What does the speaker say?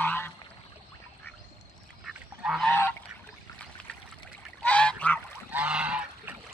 (no speech)